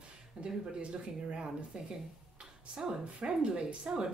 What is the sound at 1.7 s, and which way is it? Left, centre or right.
Speech, right.